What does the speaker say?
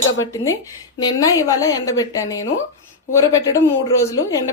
పట్టింది. నిన్న ఇవాళ ఎండబెట్టాను నేను. ఊరబెట్టడం 3 రోజులు, ఎండ.